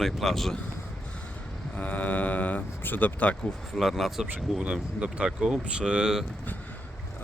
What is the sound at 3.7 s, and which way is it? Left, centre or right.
Speech, centre.